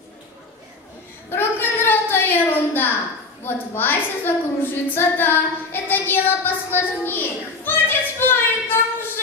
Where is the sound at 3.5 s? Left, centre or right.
Left.